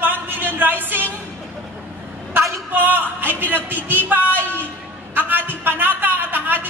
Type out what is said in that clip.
1 Million Rising, tayo po ay pinagtitibay ang ating panata at ang ating